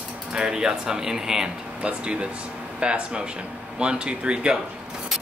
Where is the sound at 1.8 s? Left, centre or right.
Right.